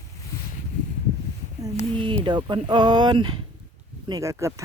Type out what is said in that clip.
อันนี้ดอกอ่อนๆ นี่ก็เกือบ